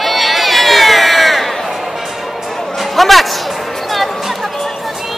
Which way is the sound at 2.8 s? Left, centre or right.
Centre.